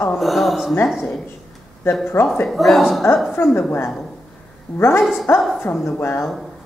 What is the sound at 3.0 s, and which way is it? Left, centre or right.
Speech, left.